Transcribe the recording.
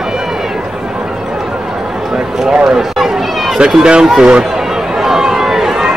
Second down 4.